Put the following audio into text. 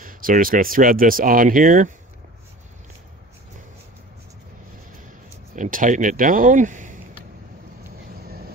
So we're just going to thread this on here and tighten it down.